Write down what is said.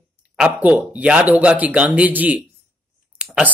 आपको याद होगा कि गांधी जी